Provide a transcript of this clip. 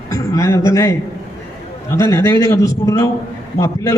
ఆయన అతన్ని అదేవిధంగా చూసుకుంటున్నాం. మా పిల్లలు.